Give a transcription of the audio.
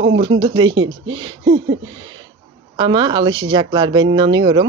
Umurumda değil. Ama alışacaklar, ben inanıyorum.